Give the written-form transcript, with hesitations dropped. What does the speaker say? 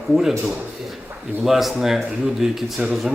Уряду. І, власне, люди, які це розуміють.